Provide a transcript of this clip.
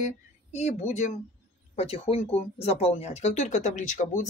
И будем потихоньку заполнять. Как только табличка будет